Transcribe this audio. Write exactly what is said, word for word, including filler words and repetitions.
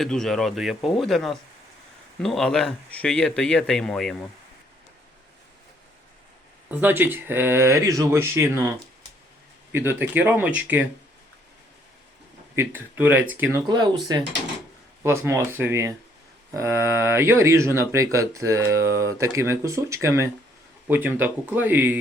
Дуже радує погода нас. Ну, але що є, то є, та й маємо. Значить, е, ріжу вощину під отакі рамочки, під турецькі нуклеуси пластмасові. Е, Я ріжу, наприклад, е, такими кусочками, потім так уклею.